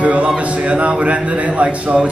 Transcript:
Cool, obviously, and now we're ending it like so.